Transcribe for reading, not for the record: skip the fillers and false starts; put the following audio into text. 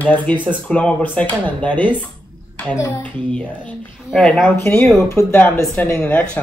That gives us coulomb over second, and that is ampere. All right, now can you put the understanding in action?